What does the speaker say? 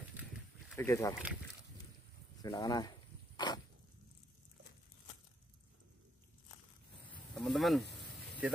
Oke, Cal. Silakan. Teman-teman, kita